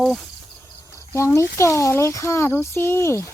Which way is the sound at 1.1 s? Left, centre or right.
Left.